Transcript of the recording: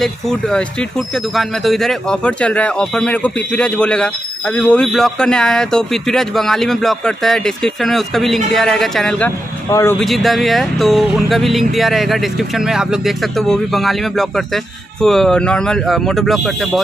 एक food street food के दुकान में, तो इधर एक ऑफर चल रहा है। ऑफर मेरे को पृथ्वीराज बोलेगा, अभी वो भी ब्लॉग करने आया है। तो पृथ्वीराज बंगाली में ब्लॉग करता है, डिस्क्रिप्शन में उसका भी लिंक दिया रहेगा चैनल का। और अभिजीत दा भी है तो उनका भी लिंक दिया रहेगा डिस्क्रिप्शन में, आप लोग देख सकते हो। वो भी बंगाली में ब्लॉग करते हैं, normal moto blog करते हैं। बहुत।